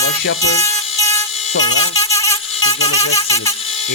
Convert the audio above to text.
Yavaş yapın. Sonra hızlanacaksınız.